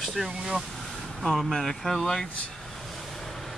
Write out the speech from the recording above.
Steering wheel, automatic headlights.